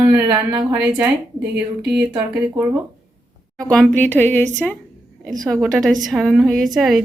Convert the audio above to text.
রান্নাঘরে যাই, দেখি রুটি তরকারি করব। কমপ্লিট হয়ে গেছে, সব গোটাটা ছাড়ানো হয়ে গেছে। আর এই।